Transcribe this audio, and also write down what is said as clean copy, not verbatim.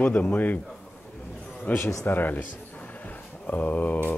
Года мы очень старались.